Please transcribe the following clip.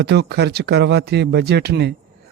વધુ ખર્ચ કરવાથી બજેટને.